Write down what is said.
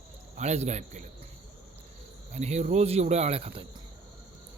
आळ्याच गायब केल्यात आणि हे रोज एवढ्या आळ्या खात आहेत.